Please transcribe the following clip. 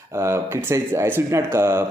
Criticize, I should not.